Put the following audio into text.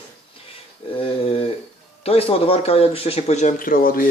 To jest ładowarka, jak już wcześniej powiedziałem, która ładuje.